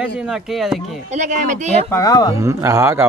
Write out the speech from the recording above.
Sino aquella de que En la que me metí yo. Pagaba. Ajá, cabal.